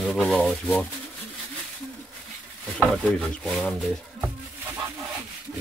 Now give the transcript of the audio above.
Another large one. I'm trying to do this one-handed.